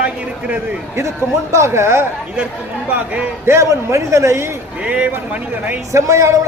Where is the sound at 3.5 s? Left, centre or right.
Right.